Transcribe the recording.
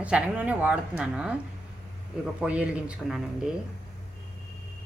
శనగ నూనె వాడుతున్నాను. ఇక పొయ్యి వెలిగించుకున్నానండి.